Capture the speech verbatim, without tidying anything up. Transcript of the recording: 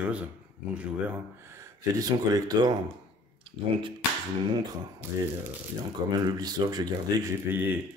Donc j'ai ouvert. Hein. C'est édition collector. Donc je vous le montre. Et euh, il y a encore même le blister que j'ai gardé, que j'ai payé.